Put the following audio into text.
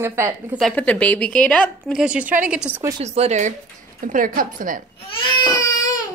Because I put the baby gate up because she's trying to get to Squish's litter and put her cups in it.